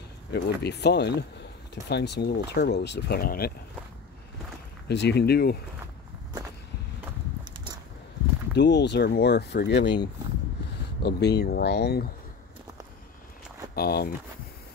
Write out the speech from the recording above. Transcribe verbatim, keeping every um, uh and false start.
It would be fun to find some little turbos to put on it, because you can do duals are more forgiving of being wrong. Um,